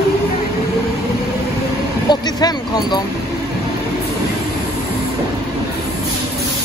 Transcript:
85 kom de.